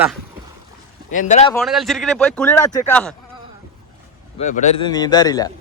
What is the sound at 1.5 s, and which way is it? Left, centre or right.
Speech, centre.